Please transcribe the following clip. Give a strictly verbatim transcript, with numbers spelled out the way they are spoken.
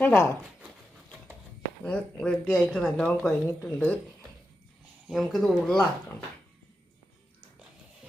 കേട്ടാ, റെഡിയായിട്ട് നല്ലോണം കഴിഞ്ഞിട്ടുണ്ട്. നമുക്കിത് ഉരുളാക്കണം.